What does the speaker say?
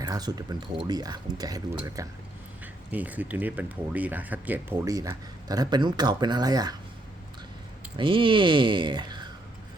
ล่าสุดจะเป็น poly อ่ะผมแกะให้ดูเลยกัน นี่คือตัวนี้เป็น poly นะชัดเจน poly นะ แต่ถ้าเป็นรุ่นเก่าเป็นอะไรอ่ะ นี่